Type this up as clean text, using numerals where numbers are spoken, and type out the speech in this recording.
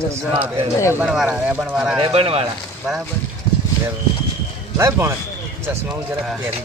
Ray-Ban વાળા, Ray-Ban વાળા. Ray-Ban વાળા. બરાબર. લાય પણ ચશ્મા હું જરા પહેરી.